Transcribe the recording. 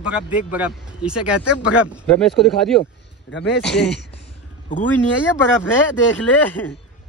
बर्फ देख, बर्फ, इसे कहते हैं बर्फ। रमेश को दिखा दियो। रमेश देख, रुई नहीं है ये बर्फ है, देख ले।